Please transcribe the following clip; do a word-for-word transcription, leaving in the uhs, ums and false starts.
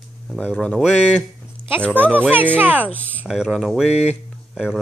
And I run away. I run That's Boba Fett's away. house. I run away. I run.